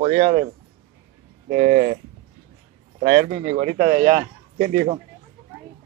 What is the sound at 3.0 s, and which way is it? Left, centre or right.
Speech, right.